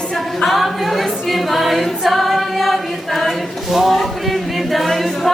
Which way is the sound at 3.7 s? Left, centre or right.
Centre.